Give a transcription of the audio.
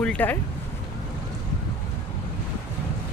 ফুলটার।